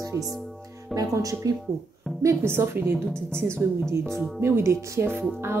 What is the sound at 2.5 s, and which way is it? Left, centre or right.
A woman's voice, right.